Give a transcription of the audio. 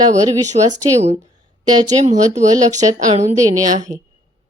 विश्वास ठेवून त्याचे महत्त्व लक्षात आणून देणे आहे.